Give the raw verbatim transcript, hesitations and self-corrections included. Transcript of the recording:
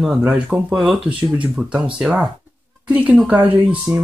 No Android, como põe outro tipo de botão, sei lá. Clique no card aí em cima.